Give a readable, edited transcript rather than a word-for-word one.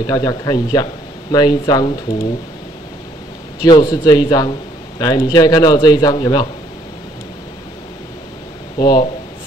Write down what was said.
大家看一下那一张图，就是这一张。来，你现在看到的这一张有没有？我。